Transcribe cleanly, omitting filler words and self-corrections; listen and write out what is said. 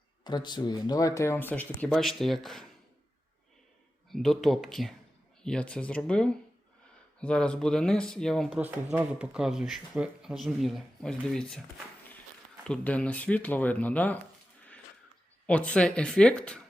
Працює. Давайте я вам все ж таки, бачите, як до топки я це зробив. Зараз буде низ, я вам просто зразу показую, щоб ви розуміли. Ось дивіться. Тут денне світло видно, да? Оцей ефект.